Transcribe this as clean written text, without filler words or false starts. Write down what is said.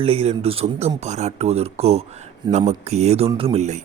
என்று சொந்தம் பாராட்டுவதற்கோ நமக்கு ஏதொன்றும் இல்லை.